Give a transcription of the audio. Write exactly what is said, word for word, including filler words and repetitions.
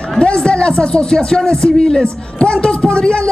Desde las asociaciones civiles, ¿cuántos podrían